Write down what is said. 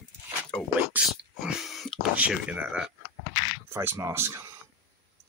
Or weeks. I've been shooting at that face mask.